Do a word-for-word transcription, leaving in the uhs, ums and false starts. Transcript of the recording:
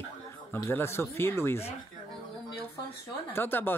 O nome dela é Sofia Luiza. É, o, o meu funciona. Então tá bom.